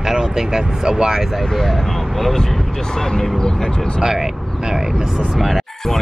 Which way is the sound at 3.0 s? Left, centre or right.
Centre.